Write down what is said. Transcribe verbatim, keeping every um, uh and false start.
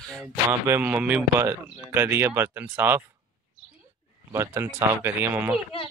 वहाँ पे मम्मी कर रही है बर्तन साफ, बर्तन साफ कर रही है मम्मा।